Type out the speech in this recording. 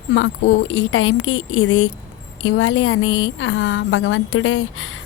మాకు ఈ టైంకి ఇది ఇవ్వాలి అని ఆ భగవంతుడే.